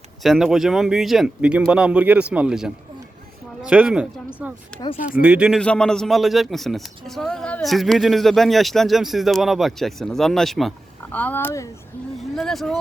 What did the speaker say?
Sen de kocaman büyüyeceksin. Bir gün bana hamburger ısmarlayacaksın. Söz mü? Canı sağ olsun. Canı sağ olsun. Büyüdüğünüz zaman ısmarlayacak mısınız? Ismarlarız abi. Siz büyüdüğünüzde ben yaşlanacağım, siz de bana bakacaksınız. Anlaşma. Abi abi. Bundan sonra.